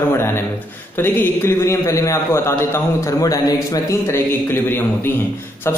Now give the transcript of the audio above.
Thermodynamics. तो देखिए equilibrium पहले मैं आपको बता देता हूँ। थर्मोडायनेमिक्स में तीन तरह की इक्विलिब्रियम होती हैं। सबसे